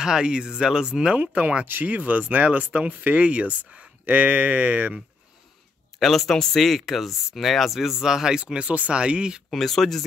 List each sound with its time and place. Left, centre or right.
0.0 s speech: centre
5.9 s speech: centre
9.5 s speech: centre